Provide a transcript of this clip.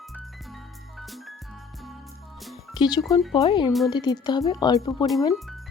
কিছুক্ষণ পর এর মধ্যে দিতে হবে অল্প পরিমাণ